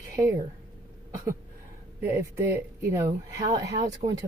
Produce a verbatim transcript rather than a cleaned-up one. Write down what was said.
Care if the, you know, how, how it's going to